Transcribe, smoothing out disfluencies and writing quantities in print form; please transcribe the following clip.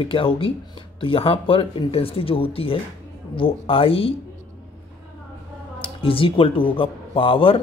क्या होगी? तो यहाँ पर इंटेंसिटी जो होती है वो I is equal to होगा पावर।